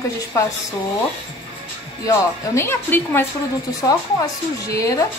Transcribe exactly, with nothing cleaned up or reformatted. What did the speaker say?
Que a gente passou. E ó, eu nem aplico mais produto, só com a sujeira.